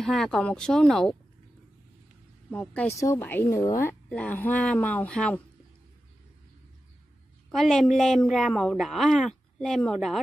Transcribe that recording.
Hoa còn một số nụ. Một cây số 7 nữa là hoa màu hồng, có lem lem ra màu đỏ ha, lem màu đỏ.